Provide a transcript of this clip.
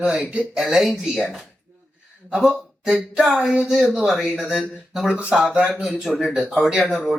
ആയിട്ട് അലൈൻ ചെയ്യാനാണ്. അപ്പോൾ തെറ്റായത് എന്ന് പറയുന്നത് നമ്മളിപ്പോ സാധാരണ ഒരു ചൊല്ലുണ്ട്, അവിടെയാണ് റോഡ്.